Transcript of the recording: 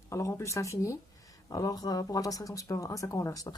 Alors en plus l'infini, alors pour alpha strictement supérieur à 1, ça converge.